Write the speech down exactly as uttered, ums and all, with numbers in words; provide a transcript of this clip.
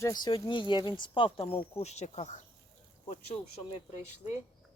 Вже сьогодні є, він спав там у кущиках. Почув, що ми прийшли.